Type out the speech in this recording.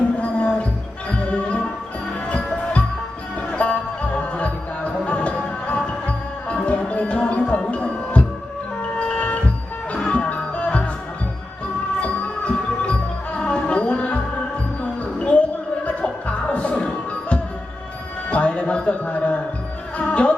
ทาราทำไงดีเนี่ย ผมนาฬิกาเขาอยู่ อยากไปชอบให้ก่อนแล้วกัน ครับผม งูนะ งูก็เลยมาฉกขา ไปนะครับเจ้าธาดา ย้อน